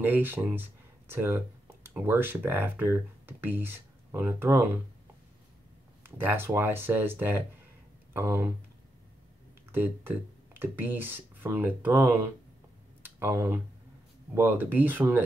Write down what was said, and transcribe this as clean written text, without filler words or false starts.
Nations to worship after the beast on the throne. That's why it says that the beast from the throne, well, the beast from the